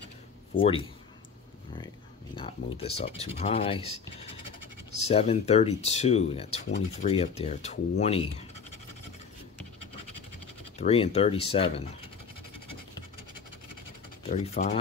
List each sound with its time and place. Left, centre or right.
0.6 s speech: centre
2.3 s speech: centre
10.8 s speech: centre
14.2 s speech: centre